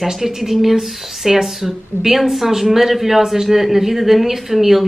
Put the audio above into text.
Ter tido imenso sucesso, bênçãos maravilhosas na vida da minha família.